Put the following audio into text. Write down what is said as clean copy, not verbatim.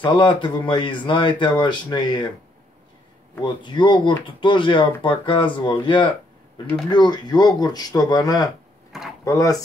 Салаты вы мои знаете, овощные. Вот йогурт тоже я вам показывал. Я люблю йогурт, чтобы она была.